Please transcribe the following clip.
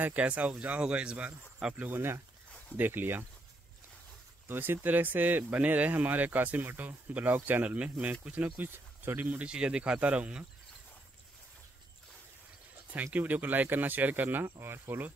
है कैसा उपजा होगा इस बार, आप लोगों ने देख लिया। तो इसी तरह से बने रहे हमारे कासिम मोटो ब्लॉग चैनल में। मैं कुछ ना कुछ छोटी मोटी चीज़ें दिखाता रहूँगा। Thank you. Video को लाइक करना, शेयर करना और फॉलो।